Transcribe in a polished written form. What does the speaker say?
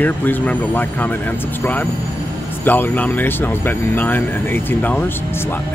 Here, please remember to like, comment, and subscribe. It's dollar denomination. I was betting $9 and $18. Slot.